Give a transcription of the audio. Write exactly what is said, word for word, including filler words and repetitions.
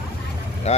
Rồi.